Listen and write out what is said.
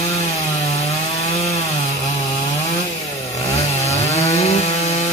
(no speech)